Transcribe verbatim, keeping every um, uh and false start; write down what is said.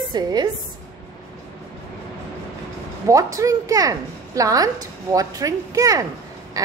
This is watering can, plant watering can.